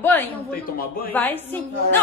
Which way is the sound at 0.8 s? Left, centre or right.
Left.